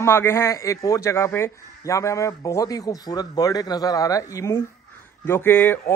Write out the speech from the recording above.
हम आ गए हैं एक और जगह पे, यहाँ पे हमें बहुत ही खूबसूरत बर्ड एक नज़र आ रहा है, ईमू, जो कि